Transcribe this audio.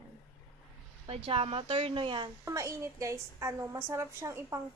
Pajama, terno yan. Mainit guys, ano, masarap siyang ipang